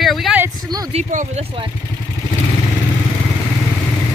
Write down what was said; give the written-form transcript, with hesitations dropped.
Here, we got it. It's a little deeper over this way.